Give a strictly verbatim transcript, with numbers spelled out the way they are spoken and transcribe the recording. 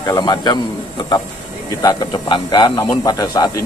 Segala macam tetap kita kedepankan, namun pada saat ini.